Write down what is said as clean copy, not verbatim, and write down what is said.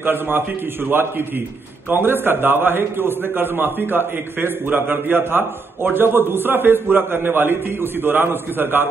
कर्ज माफी की शुरुआत की थी। कांग्रेस का दावा है कि उसने कर्ज माफी का एक फेज पूरा कर दिया था और जब वो दूसरा फेज पूरा करने वाली थी उसी दौरान उसकी सरकार।